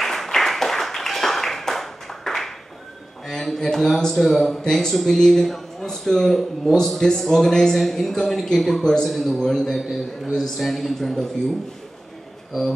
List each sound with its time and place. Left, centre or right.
0.0 s clapping: centre
3.3 s a man's voice: centre